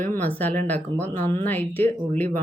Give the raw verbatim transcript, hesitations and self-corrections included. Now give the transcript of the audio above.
മസാല ഉണ്ടാക്കുമ്പോൾ നന്നായിട്ട് ഉള്ളി.